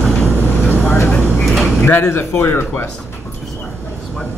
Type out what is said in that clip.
That is a FOIA request. What?